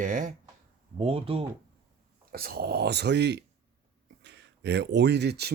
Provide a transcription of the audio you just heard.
모두 서서히 오일이.